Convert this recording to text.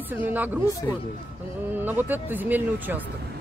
Нагрузку на вот этот земельный участок.